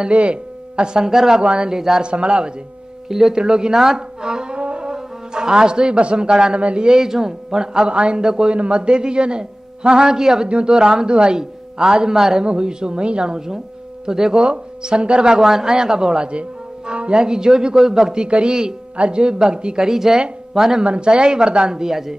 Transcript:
ले और शंकर भगवान ले जार संभला बजे कि लियो त्रिलोकीनाथ आज तो ही भस्म कड़ान में लिए ही छूं, पण अब आइंदा कोई न मत दे दीजिए ने। हाँ हाँ की अब दूं तो राम दुहाई, आज मारे में हुई सो मैं ही जानू छूं। तो देखो शंकर भगवान आया का भोला छे, यहाँ की जो भी कोई भक्ति करी और जो भी भक्ति करी छे वहां मनचाया ही वरदान दिया छे।